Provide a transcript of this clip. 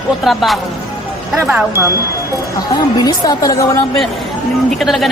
O trabaho? Trabaho, ma'am. Ah, ang bilis na talaga. Walang, hindi ka talaga.